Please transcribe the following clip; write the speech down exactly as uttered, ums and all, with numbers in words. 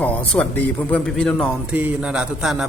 ขอสวัสดีเพื่อนๆ พี่ๆน้องๆที่น่ารักทุกท่านนะ